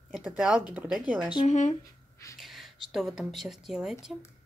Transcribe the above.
Это ты алгебру, да, делаешь? Угу. Что вы там сейчас делаете?